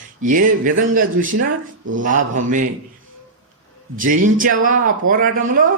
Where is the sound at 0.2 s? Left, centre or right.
Right.